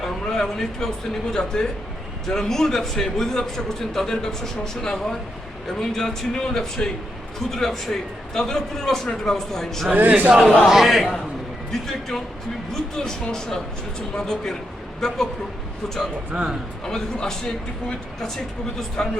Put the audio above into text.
আমরা এমন একটি ব্যবস্থা নিব যাতে যারা মূল ব্যবসায়ী, বৈধ ব্যবসা করছেন তাদের ব্যবসা সমস্যা না হয় এবং যারা ছিন্নমূল ব্যবসায়ী, ক্ষুদ্র ব্যবসায়ী তাদেরও পুনর্বাসনের একটা ব্যবস্থা হয় ইনশাআল্লাহ। দ্বিতীয় একটি খুবই গুরুত্বপূর্ণ সমস্যা সেটা হচ্ছে মাদকের ব্যাপক প্রচার। আমাদের খুব কাছে একটি পবিত্র স্থান।